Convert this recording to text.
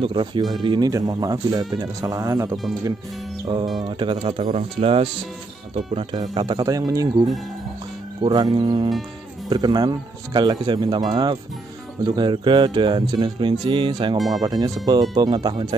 Untuk review hari ini, dan mohon maaf bila banyak kesalahan ataupun mungkin ada kata-kata kurang jelas ataupun ada kata-kata yang menyinggung, kurang berkenan. Sekali lagi saya minta maaf. Untuk harga dan jenis kelinci saya ngomong apa adanya sepengetahuan saya.